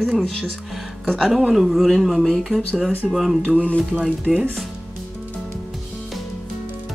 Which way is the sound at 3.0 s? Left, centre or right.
Centre.